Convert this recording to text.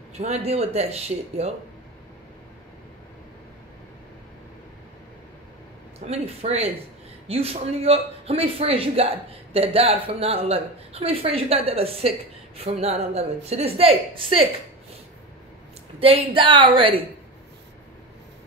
Trying to deal with that shit, yo. How many friends? You from New York? How many friends you got that died from 9/11? How many friends you got that are sick from 9/11? To this day, sick. They ain't die already.